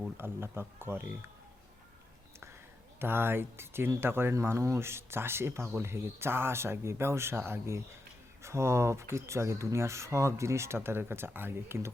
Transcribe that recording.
আল্লাহ পাক করে। তাই চিন্তা করেন, মানুষ চাষে পাগল হয়ে গেছে, চাষ আগে, ব্যবসা আগে, সব কিচ্ছু আগে, দুনিয়ার সব জিনিসটা তাদের কাছে আগে, কিন্তু।